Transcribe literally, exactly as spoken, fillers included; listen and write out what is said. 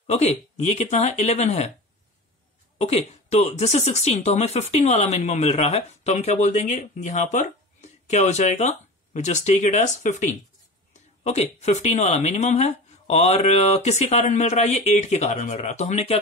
Okay, ये कितना है? इलेवन है। ओके, तो this is sixteen, तो हमें फिफ्टीन वाला मिनिमम मिल रहा है, तो हम क्या बोल देंगे यहां पर क्या हो जाएगा, we just take it as fifteen. Okay, fifteen वाला मिनिमम है और किसके कारण मिल रहा है, ये एट के कारण मिल रहा है। तो हमने क्या